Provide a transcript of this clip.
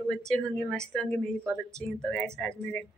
अच्छे होंगे, मस्त होंगे, मैं भी बहुत अच्छी हूँ। तो गाइस आज मेरे।